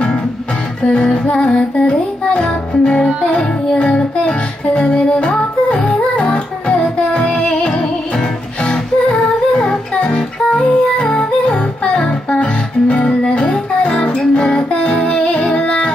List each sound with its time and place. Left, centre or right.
0.8 s music: left